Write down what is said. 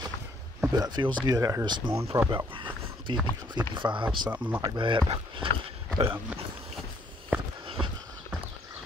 But it feels good out here this morning, probably about 50, 55, something like that.